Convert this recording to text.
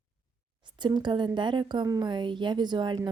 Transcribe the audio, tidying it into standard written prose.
З цим календариком я візуально.